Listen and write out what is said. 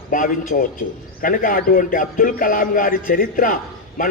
భావించవచ్చు. కనుక అటువంటి అబ్దుల్ కలాం గారి చరిత్ర.